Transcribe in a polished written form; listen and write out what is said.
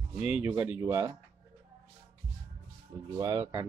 Ini juga dijual. Dijual karena.